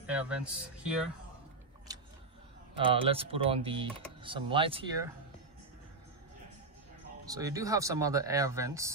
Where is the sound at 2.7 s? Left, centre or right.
Centre.